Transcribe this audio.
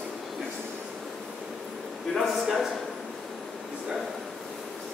Next. You know these guys? These guys?